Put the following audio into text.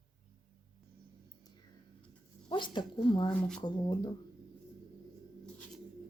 Ось таку маємо колоду.